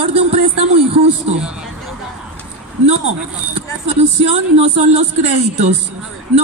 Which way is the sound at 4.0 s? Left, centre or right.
Centre.